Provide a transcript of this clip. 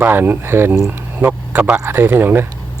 บ้านเอิ้นนกกระบะเด้อพี่น้องเด้อ